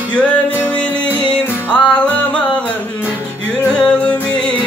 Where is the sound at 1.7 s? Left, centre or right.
Centre.